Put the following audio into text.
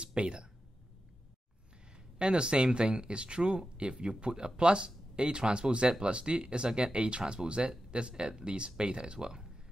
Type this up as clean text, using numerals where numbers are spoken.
Beta. And the same thing is true if you put a plus, A transpose Z plus D is again A transpose Z, that's at least beta as well.